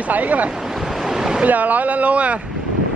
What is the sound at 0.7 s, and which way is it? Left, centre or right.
Waves, centre.